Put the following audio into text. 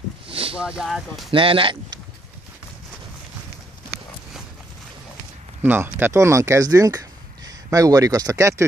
Ne, ne! Na, tehát onnan kezdünk, megugorjuk azt a kettőt.